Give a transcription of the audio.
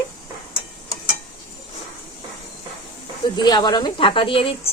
তো দিয়ে আবার আমি ঢাকা দিয়ে দিচ্ছি।